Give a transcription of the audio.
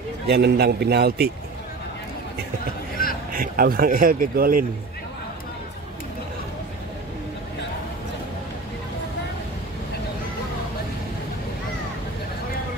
Yang nendang penalti. Abang El kegolin.